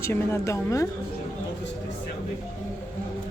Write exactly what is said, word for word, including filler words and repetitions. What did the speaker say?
Idziemy na domy.